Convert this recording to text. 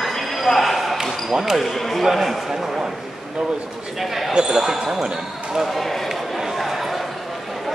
Is one or is it, who went in? 10 or 1? Nobody's supposed to. Yeah, but I think 10 went in. No, 10.